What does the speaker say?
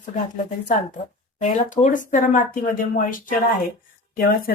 घातलं तरी चालतं. पण याला थोडंसं जरा मातीमध्ये मॉइश्चर आहे तेव्हाच.